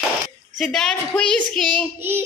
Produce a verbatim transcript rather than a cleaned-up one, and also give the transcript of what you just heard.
Siddharth, who is he?